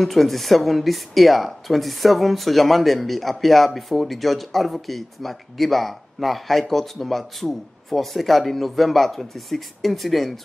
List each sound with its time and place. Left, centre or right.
0.0 s speech: centre